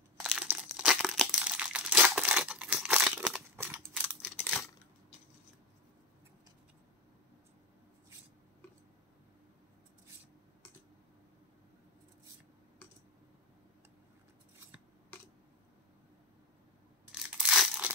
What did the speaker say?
(no speech)